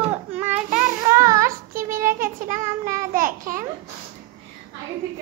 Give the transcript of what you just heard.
মালটার রস চিবিয়ে রেখেছিলাম, আপনারা দেখেন।